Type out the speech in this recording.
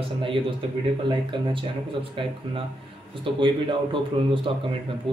पसंद आई है दोस्तों वीडियो को लाइक करना, चैनल को सब्सक्राइब करना। दोस्तों कोई भी डाउट हो प्रॉब्लम दोस्तों आप कमेंट में पूछ।